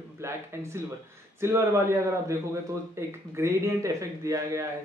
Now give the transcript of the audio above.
Black and silver. Silver वाली अगर आप देखोगे तो एक ग्रेडियंट इफेक्ट दिया गया है।